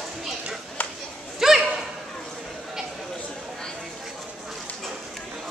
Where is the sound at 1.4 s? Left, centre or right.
Centre.